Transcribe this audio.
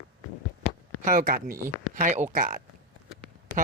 ให้โอกาสหนี ให้โอกาส